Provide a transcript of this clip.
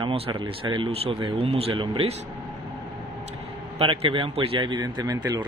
Vamos a realizar el uso de humus de lombriz para que vean pues ya evidentemente los